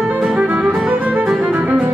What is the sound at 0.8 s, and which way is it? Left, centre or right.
Music, right.